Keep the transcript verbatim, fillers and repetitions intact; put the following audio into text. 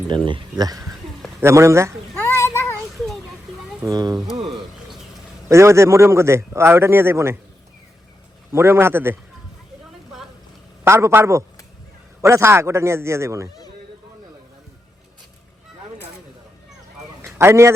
নে, যা যা মরিয়ম যা। হুম, ওই যে ওই যে মরিয়মকে দে, আর ওটা নিয়ে যাইবো নে, মরিয়মের হাতে দে। পারবো পারবো, ওটা থাক, ওটা নিয়ে দিয়ে যাইবো না। আরে নিয়ে।